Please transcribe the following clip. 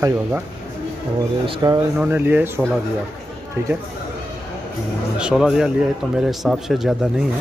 ही होगा। और इसका इन्होंने लिया है 16 रियाल, ठीक है, 16 रियाल लिया है, तो मेरे हिसाब से ज़्यादा नहीं है।